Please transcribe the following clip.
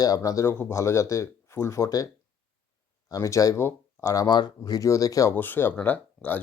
আপনাদেরও খুব ভালো যাতে ফুল ফোটে আমি চাইবো। আর আমার ভিডিও দেখে অবশ্যই আপনারা গাছ।